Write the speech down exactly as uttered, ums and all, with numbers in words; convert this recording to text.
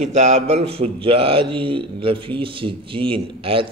किताबल फुज्जारी लफ़ी सिज्जीन, आयत।